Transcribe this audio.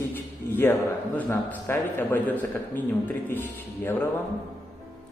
Евро. Нужно обставить, обойдется как минимум 3000 евро вам.